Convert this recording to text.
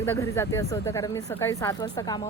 एकदा घरी जाते असं होतं, कारण मी सकाळी 7 वाजता कामावर.